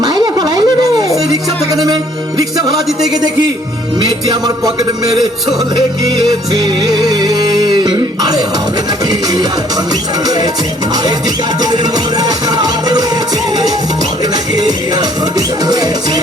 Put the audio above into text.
মাইরে ফেলাইলো রে। রিক্সা থেকে নেমে রিক্সা ভাড়া দিতে গিয়ে দেখি মেয়েটি আমার পকেট মেরে চলে গিয়েছে। আরে হবে নাকি আর কন্ডিশন রয়েছে, আরে টিকাটুলির মোড়ে একটা হাট রয়েছে, হবে নাকি আর কন্ডিশন রয়েছে।